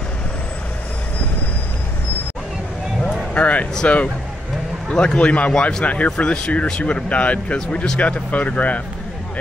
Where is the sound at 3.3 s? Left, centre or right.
Left.